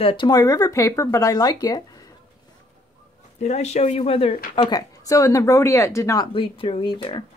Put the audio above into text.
The Tomoe River paper, but I like it. Did I show you whether... Okay, so in the Rhodia it did not bleed through either.